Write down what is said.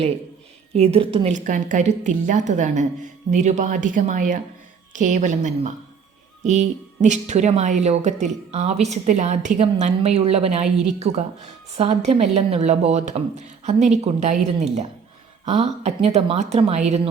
എതിർത്തു നിൽക്കാൻ കരുത്തില്ലാത്തതാണ് നിരുപാധികമായ കേവല നന്മ. ഈ നിഷ്ഠുരമായ ലോകത്തിൽ ആവശ്യത്തിലധികം നന്മയുള്ളവനായിരിക്കുക സാധ്യമല്ലെന്നുള്ള ബോധം അന്നെനിക്കുണ്ടായിരുന്നില്ല. ആ അജ്ഞത മാത്രമായിരുന്നു.